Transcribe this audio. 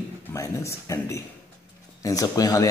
Minus ND। इन सबको यहाँ ले।